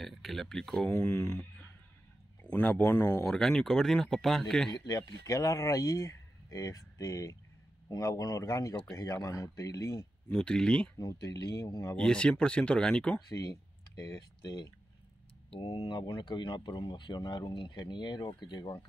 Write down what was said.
Que le aplicó un abono orgánico. A ver, dinos, papá, ¿qué? Le apliqué a la raíz un abono orgánico que se llama Nutrilí. ¿Nutrilí? Nutrilí, un abono. ¿Y es 100% orgánico? Sí, un abono que vino a promocionar un ingeniero que llegó a